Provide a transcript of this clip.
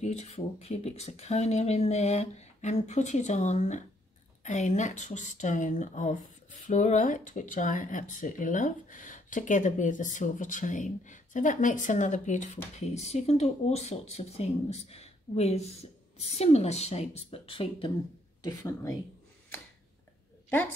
Beautiful cubic zirconia in there and put it on a natural stone of fluorite, which I absolutely love, together with a silver chain. So that makes another beautiful piece. You can do all sorts of things with similar shapes but treat them differently. That's